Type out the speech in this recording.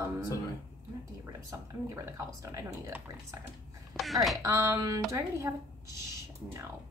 So do I. I'm gonna have to get rid of something. I'm gonna get rid of the cobblestone. I don't need that for a second. All right. Do I already have a no.